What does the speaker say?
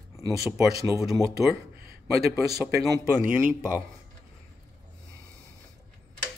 No suporte novo de motor. Mas depois é só pegar um paninho e limpar, ó.